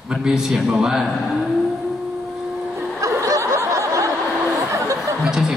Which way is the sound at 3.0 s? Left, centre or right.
Right.